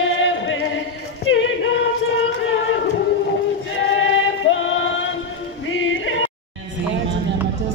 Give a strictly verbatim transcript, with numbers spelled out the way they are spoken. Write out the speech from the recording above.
Kwa ajili ya mateso.